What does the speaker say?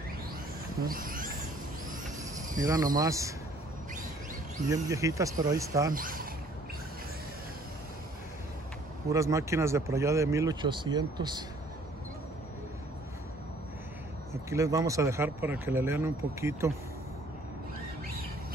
Mira nomás, bien viejitas, pero ahí están. Puras máquinas de por allá de 1800. Aquí les vamos a dejar para que le lean un poquito.